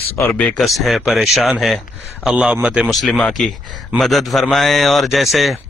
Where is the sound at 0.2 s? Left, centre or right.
Left.